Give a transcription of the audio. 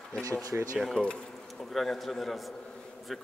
Jak się czujecie jako ogrania trenera w wieku?